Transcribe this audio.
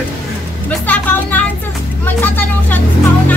Basta paunahan sa... Magtatanong siya, tapos paunahan.